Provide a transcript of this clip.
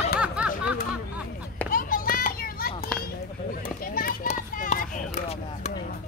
Oh, Bilal, you're lucky. If I got that. Do all that.